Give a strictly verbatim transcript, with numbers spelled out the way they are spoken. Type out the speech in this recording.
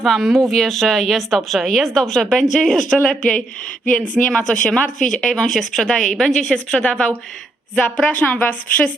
Wam mówię, że jest dobrze, jest dobrze, będzie jeszcze lepiej, więc nie ma co się martwić. Avon się sprzedaje i będzie się sprzedawał. Zapraszam Was wszystkich.